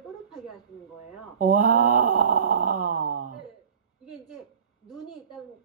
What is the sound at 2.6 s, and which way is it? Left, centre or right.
Grunt, right.